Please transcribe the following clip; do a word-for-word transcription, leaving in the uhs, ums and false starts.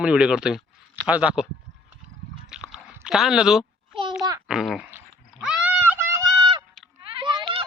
Video करतो मी. आज दाखव, काय आणलं तू? शेंगा. हम्म.